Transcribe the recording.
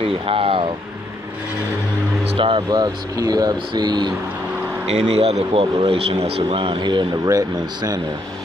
See how Starbucks, QFC, any other corporation that's around here in the Redmond Center.